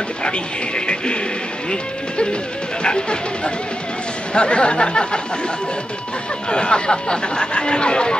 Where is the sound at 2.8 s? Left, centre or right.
Left.